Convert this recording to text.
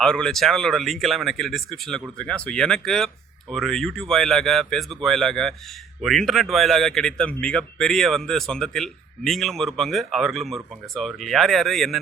அவர்களுடைய சேனலோட லிங்க் எல்லாம் எனக்கு கீழே டிஸ்கிரிப்ஷனில் கொடுத்துருக்கேன். ஸோ எனக்கு ஒரு யூடியூப் வாயிலாக, ஃபேஸ்புக் வாயிலாக, ஒரு இன்டர்நெட் வாயிலாக கிடைத்த மிகப்பெரிய வந்து சொந்தத்தில் நீங்களும் ஒரு பங்கு, அவர்களும் ஒரு பங்கு. ஸோ அவர்கள் யார் யார் என்ன.